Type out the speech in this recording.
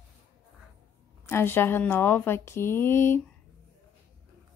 A jarra nova aqui.